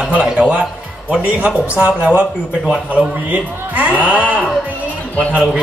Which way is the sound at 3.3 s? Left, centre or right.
Right.